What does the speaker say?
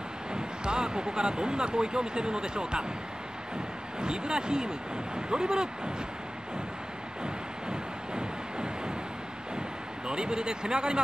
さあ、ここからどんな攻撃を見せるのでしょうか。イブラヒーム、ドリブル。ドリブルで攻め上がります。